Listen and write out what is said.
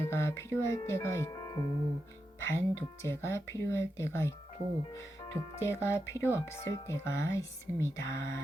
필요할 때가 있고 반독재가 필요할 때가 있고 독재가 필요 없을 때가 있습니다.